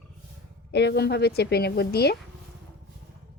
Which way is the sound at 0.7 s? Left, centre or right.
Left.